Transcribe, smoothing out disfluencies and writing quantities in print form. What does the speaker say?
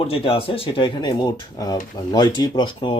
যেটা আছে সেটা এখানে মোট 9টি প্রশ্ন।